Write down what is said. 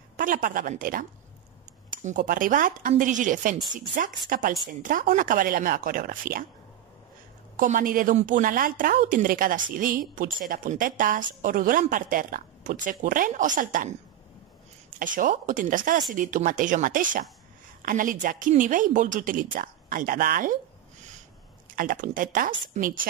Per la part davantera. Un cop arribat, em dirigiré fent zigzags cap al centre, on acabaré la meva coreografia. Com aniré d'un punt a l'altre ho tindré que decidir, potser de puntetes o rodolant per terra, potser corrent o saltant. Això ho tindràs que decidir tu mateix o mateixa. Analitza quin nivell vols utilitzar, el de dalt, el de puntetes, mitja.